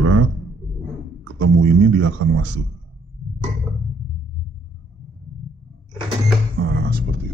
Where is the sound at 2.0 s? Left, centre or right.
Right.